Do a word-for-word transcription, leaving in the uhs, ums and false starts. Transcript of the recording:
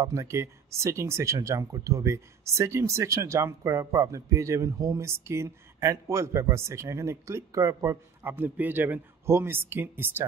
আপনাকে সেটিং সেকশনে জাম্প করতে হবে। সেটিং সেকশনে জাম্প করার পর আপনি পেয়ে যাবেন home screen and wallpaper section. এখানে ক্লিক করার পর আপনি পেয়ে যাবেন home screen style.